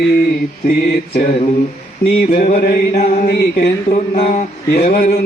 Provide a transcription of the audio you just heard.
తీర్చదు. నీవెవరైనా నీకెంతున్నా ఎవరు.